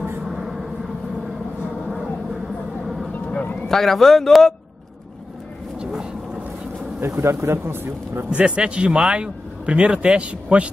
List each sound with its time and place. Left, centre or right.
0.3 s vehicle: centre
3.3 s a sound: left
3.6 s speech: centre
5.8 s vehicle: centre
7.0 s a man's voice: right
8.3 s a man's voice: centre